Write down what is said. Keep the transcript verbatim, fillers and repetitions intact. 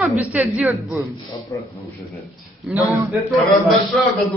Без тебя делать будем? Обратно уже нет. Ну, Карандаша.